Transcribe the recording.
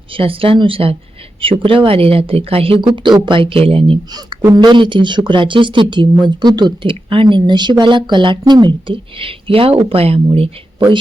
शास्त्रानुसार शुक्रवारी रात्री काही गुप्त उपाय केल्याने कुंडलीतील शुक्राची स्थिती मजबूत होते आणि नशिबाला कलाटणी मिळते. या उपायामुळे पैसे.